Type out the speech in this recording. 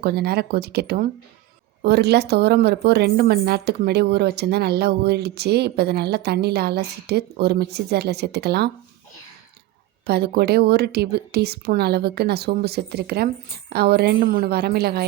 கொஞ்சம் நேரம் கொதிக்கட்டும். ஒரு கிளாஸ் துவரம் பருப்பு 2 மணி நேரத்துக்கு முன்னாடி ஊற வச்சுருந்தா நல்லா ஊறிடுச்சு. இப்போ அதை நல்லா தண்ணியில் அலசிட்டு ஒரு மிக்சி ஜாரில் சேர்த்துக்கலாம். இப்போ அது கூட ஒரு டீஸ்பூன் அளவுக்கு நான் சோம்பு சேர்த்துருக்கிறேன். ஒரு 2-3 வரமிளகாய்.